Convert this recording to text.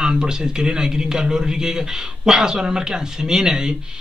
Aan process gareynaya green card lotterygeyga, waxaas oo dhan markii aan sameynayay.